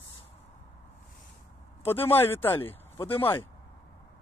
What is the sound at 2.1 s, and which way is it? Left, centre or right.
Speech, centre.